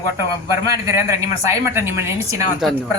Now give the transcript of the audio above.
ಒಟ್ಟು ಬರ್ಮಾಡಿದಿರಿ ಅಂದ್ರೆ ನಿಮ್ಮ ಸಾಯಿ ಮಠ ನಿಮ್ಮ ನೆನೆಸಿ ನಾವು. ಧನ್ಯವಾದ.